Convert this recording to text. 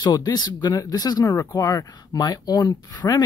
So this is gonna require my on-premise.